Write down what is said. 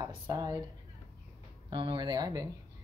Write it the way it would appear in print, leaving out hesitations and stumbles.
Have a side. I don't know where they are, baby.